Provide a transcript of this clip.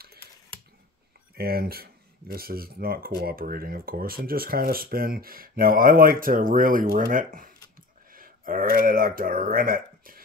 And this is not cooperating, of course, and just kind of spin. Now, I like to really rim it. I really like to rim it.